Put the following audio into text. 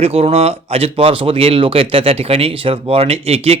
करून अजित पवारसोबत गेलेले लोक आहेत त्या त्या ठिकाणी शरद पवारांनी एक एक.